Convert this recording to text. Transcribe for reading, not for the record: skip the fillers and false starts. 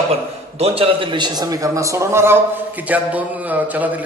आपण दोन चलातील रेषीय समीकरण सोडवणार आहोत की ज्यात दोन चलातील.